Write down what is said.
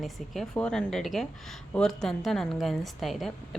ಅನಿಸಿಕೆ. 400ಗೆ ವರ್ತ್ ಅಂತ ನನಗೆ ಅನಿಸ್ತಾ ಇದೆ.